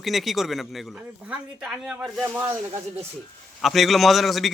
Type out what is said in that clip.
কিনে কি করবেন আপনি এগুলো? আমি ভাঙ্গিতে আমি আবার যে মহাজনের কাছে বেশি। আপনি এগুলো মহাজনের কাছে বিক্রি।